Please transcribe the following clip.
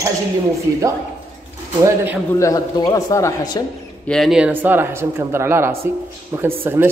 حاجة اللي مفيدة. وهذا الحمد لله هاد الدورة صراحة، يعني أنا صراحة كنهضر على راسي ما كنستغناش.